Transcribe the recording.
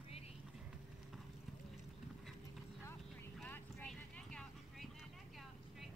Pretty. Stop pretty. Straighten that neck out. Straighten that neck out. Straighten.